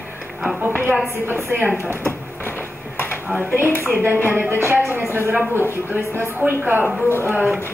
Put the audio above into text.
Популяции пациентов. Третий домен – это тщательность разработки, то есть насколько был